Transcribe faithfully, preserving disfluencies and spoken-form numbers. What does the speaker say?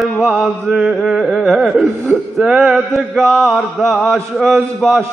Ayvazı. Dedi qardaş öz baş.